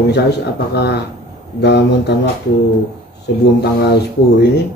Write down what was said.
Komisaris, apakah dalam rentang waktu sebelum tanggal 10 ini?